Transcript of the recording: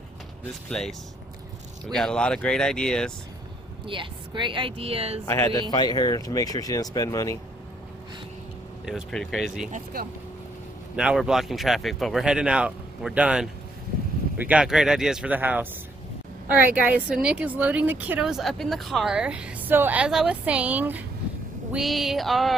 This place. We got a lot of great ideas. Yes, great ideas. I had to fight her to make sure she didn't spend money. It was pretty crazy. Let's go. Now we're blocking traffic, but we're heading out. We're done. We got great ideas for the house. All right, guys, so Nick is loading the kiddos up in the car. So as I was saying, we are